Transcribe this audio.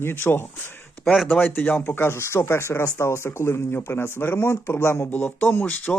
Нічого. Тепер давайте я вам покажу, що перший раз сталося, коли вони його принесли на ремонт. Проблема була в тому, що